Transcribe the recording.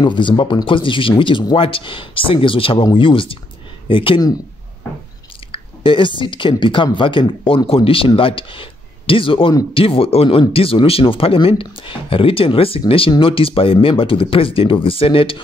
Of the Zimbabwean Constitution, which is what Sengezo Tshabangu used, a seat can become vacant on condition that on dissolution of parliament, written resignation notice by a member to the President of the Senate